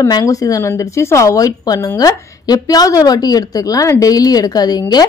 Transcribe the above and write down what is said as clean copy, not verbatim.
Mango season வந்துருச்சு, so avoid பண்ணுங்க. எப்பயாவது ஒரு வாட்டி எடுத்துக்கலாம், டெய்லி எடுக்காதீங்க.